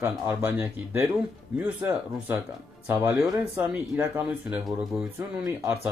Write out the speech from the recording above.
արբանյակի դերում, մյուսը՝ ռուսական։ Ցավալիորեն սա մի իրականություն է, որը գոյություն ունի Արցախում։